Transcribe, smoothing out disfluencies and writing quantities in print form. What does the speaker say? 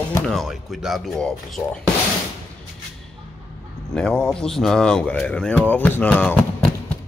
Ovo não, aí cuidado ovos, ó. Não é ovos não, galera, não é ovos não.